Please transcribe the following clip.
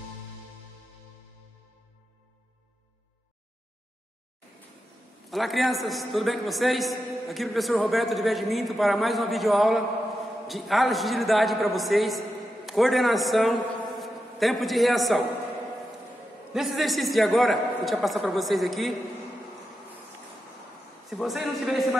Olá crianças, tudo bem com vocês? Aqui o professor Roberto de Badminton para mais uma videoaula de agilidade para vocês, coordenação, tempo de reação. Nesse exercício de agora, a gente vai passar para vocês aqui. Se vocês não tiverem esse